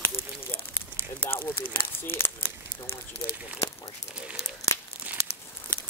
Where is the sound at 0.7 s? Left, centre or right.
Left.